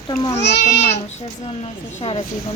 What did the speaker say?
একটা মন মতন মানুষের জন্য যে সারা জীবন।